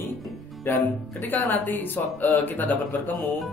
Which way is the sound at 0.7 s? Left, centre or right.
Left.